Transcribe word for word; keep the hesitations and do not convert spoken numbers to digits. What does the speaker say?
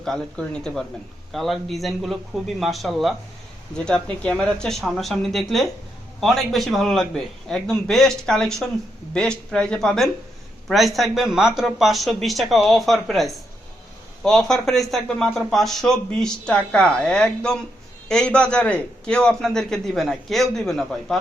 Collect করে নিতে পারবেন। কালার ডিজাইনগুলো খুবই মাশাল্লাহ, যেটা আপনি ক্যামেরার চেয়ে সামনাসামনি দেখলে অনেক বেশি ভালো লাগবে। একদম best collection, best প্রাইজে পাবেন। প্রাইস থাকবে মাত্র পাঁচশো বিশ টাকা, offer price. Offer price থাকবে মাত্র পাঁচশো বিশ টাকা। একদম এই বাজারে কেউ আপনাদেরকে দিবে না, কেউ দিবে না ভাই।